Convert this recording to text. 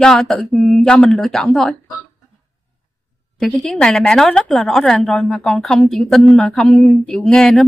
Do mình lựa chọn thôi. Thì cái chuyến này là mẹ nói rất là rõ ràng rồi mà còn không chịu tin, mà không chịu nghe nữa.